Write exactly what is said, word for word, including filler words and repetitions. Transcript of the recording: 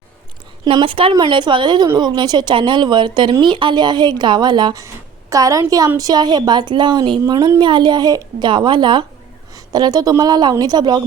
नमस्कार मंडळी, स्वागत आहे तुमचं कोकणाच्या चॅनलवर. तर मी आले आहे गावाला, कारण की आमची आहे भात लावणी, म्हणून मी आले आहे गावाला. तर आता तुम्हाला लावणीचा ब्लॉग.